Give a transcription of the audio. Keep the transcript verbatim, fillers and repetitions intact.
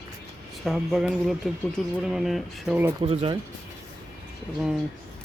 ছাদ বাগানগুলোতে প্রচুর পরিমাণে শ্যাওলা পড়ে যায় এবং।